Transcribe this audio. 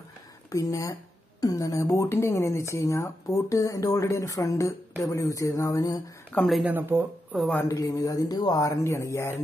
പിന്നെ എന്താണ് ബോട്ടിന്റെ എങ്ങനെയാണെന്ന് വെച്ച് കഴിഞ്ഞാൽ, ബോട്ട് എന്റെ ഓൾറെഡി എന്റെ ഫ്രണ്ട് ഇതേപോലെ യൂസ് ചെയ്തിരുന്നു. അവന് കംപ്ലൈൻറ്റ് വന്നപ്പോൾ വാറണ്ടി ക്ലെയിം ചെയ്തു. അതിന്റെ വാറണ്ടിയാണ്, ഗ്യാരണ്ടി.